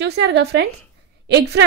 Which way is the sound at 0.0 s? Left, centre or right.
Right.